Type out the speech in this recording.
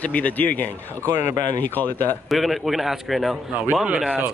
To be the deer gang, according to Brandon, he called it that. We're gonna ask right now. No, we do it ourselves.